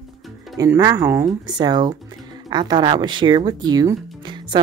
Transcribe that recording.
in my home, so I thought I would share with you. So